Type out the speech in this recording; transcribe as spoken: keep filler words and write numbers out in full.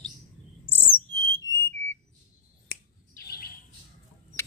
(no speech)